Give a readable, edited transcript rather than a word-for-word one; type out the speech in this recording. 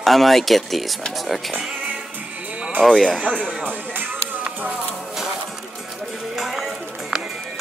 I might get these ones. Okay. Oh yeah.